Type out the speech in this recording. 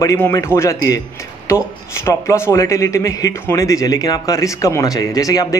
बड़ी मूवमेंट हो जाती है तो stop loss volatility में हिट होने दीजिए, लेकिन आपका रिस्क कम होना चाहिए। जैसे कि आप देख